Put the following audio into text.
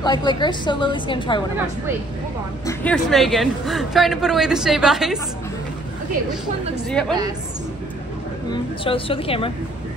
Like licorice, so Lily's going to try one of them. Wait, hold on. Here's Megan trying to put away the shave ice. Okay, which one looks the best? Did you get one? Show the camera.